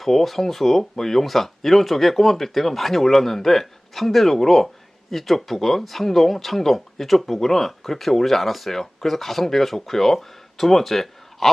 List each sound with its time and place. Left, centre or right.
0.0 s speech: centre